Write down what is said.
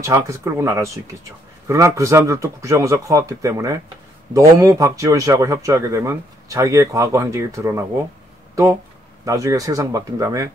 장악해서 끌고 나갈 수 있겠죠. 그러나 그 사람들도 국정원에서 커왔기 때문에 너무 박지원 씨하고 협조하게 되면 자기의 과거 행적이 드러나고 또 나중에 세상 바뀐 다음에.